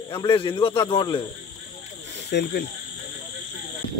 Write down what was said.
Employees ఎందుకు వస్తారు అర్థం అవ్వట్లేదు.